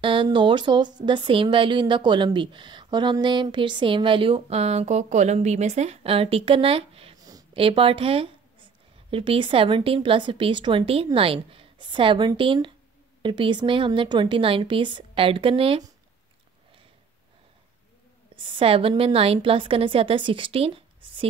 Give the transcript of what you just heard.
Notes of the same value in the column B, और हमने फिर सेम value को कॉलम बी में से टिक करना है। ए पार्ट है ₹17 plus ₹29। 17 rupees में हमने 29 रुपीज़ ऐड करने हैं। 7 में 9 प्लस करने से आता है 16।